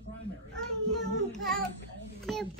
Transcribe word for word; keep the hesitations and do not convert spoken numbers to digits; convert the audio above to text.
Oh, no,